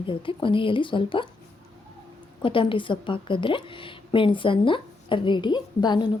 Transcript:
ಚೆನ್ನಾಗಿರುತ್ತೆ. ಕೊನೆಯಲ್ಲಿ ಸ್ವಲ್ಪ ಕೊತ್ತಂಬರಿ ಸೊಪ್ಪು ಹಾಕಿದ್ರೆ ಮೆಣಸನ್ನ ರೆಡಿ. ಬಾನುನು.